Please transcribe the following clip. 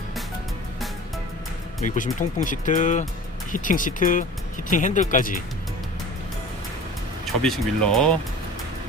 여기 보시면 통풍 시트, 히팅 시트, 히팅 핸들까지, 접이식 미러.